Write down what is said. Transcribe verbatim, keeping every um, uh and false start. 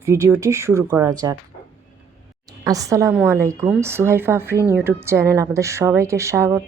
ভিডিওটি শুরু করা যাক। আসসালামু আলাইকুম, সুহাইফা আফরিন ইউটিউব চ্যানেল আপনাদের সবাইকে স্বাগত।